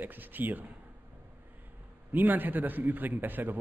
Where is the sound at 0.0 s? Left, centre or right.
Right.